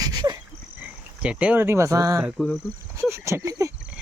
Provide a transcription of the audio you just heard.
चटईवरती बसा. दाखवू नको.